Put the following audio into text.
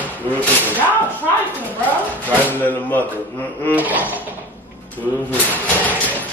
Y'all trifling, bro. Trifling than the mother. Mm-mm. Mm-hmm.